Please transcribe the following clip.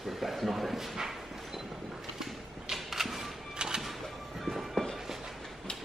Reflecting off it.